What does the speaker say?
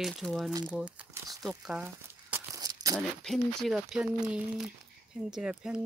제일 좋아하는 곳 수도가. 너네 펜지가 폈니? 펜지가 폈니?